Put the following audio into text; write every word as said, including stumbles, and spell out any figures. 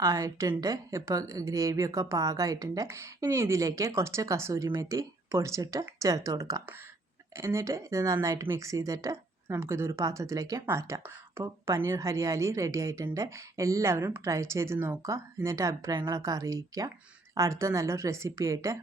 ആയിട്ടുണ്ട്. ഇപ്പോൾ ഗ്രേവിയൊക്കെ പാകമായിട്ടുണ്ട്. ഇനി ഇതിലേക്ക് കുറച്ച് കസൂരി മേത്തി പൊടിച്ചിട്ട് ചേർത്ത് കൊടുക്കാം. എന്നിട്ട് ഇത് നന്നായിട്ട് മിക്സ് ചെയ്തിട്ട് നമുക്കിതൊരു പാത്രത്തിലേക്ക് മാറ്റാം. അപ്പോൾ പനീർ ഹരിയാലി റെഡി ആയിട്ടുണ്ട്. എല്ലാവരും ട്രൈ ചെയ്ത് നോക്കുക. എന്നിട്ട് അഭിപ്രായങ്ങളൊക്കെ അറിയിക്കുക. അടുത്ത നല്ലൊരു റെസിപ്പിയായിട്ട്.